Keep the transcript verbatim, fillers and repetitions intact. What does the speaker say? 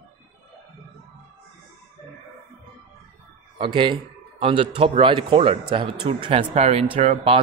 Okay, on the top right corner, they have two transparent buttons.